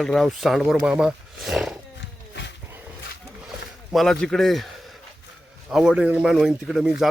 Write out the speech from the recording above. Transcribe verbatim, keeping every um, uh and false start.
राव सांडभोर मामा. मला जिकडे आवड निर्माण होईल तिकडे मी जात.